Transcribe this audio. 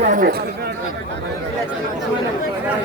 Ahmed.